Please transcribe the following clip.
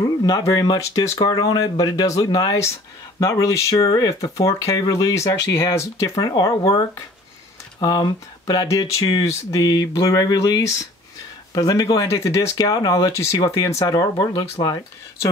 Not very much disc art on it, but it does look nice. Not really sure if the 4K release actually has different artwork, but I did choose the Blu-ray release. But let me go ahead and take the disc out and I'll let you see what the inside artwork looks like. So